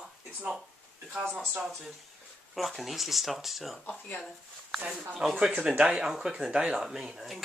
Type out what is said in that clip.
It's not. The car's not started. Well, I can easily start it up. Off you go then. I'm quicker than daylight, me, you know.